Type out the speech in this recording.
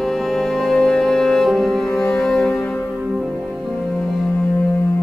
(no speech)